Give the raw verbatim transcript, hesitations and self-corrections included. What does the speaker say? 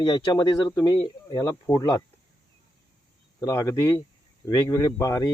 याच्यामध्ये जर तुम्ही याला फोडलात तर अगदी वेगवेगळे बारीक.